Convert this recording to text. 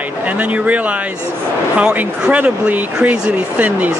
And then you realize how incredibly crazily thin these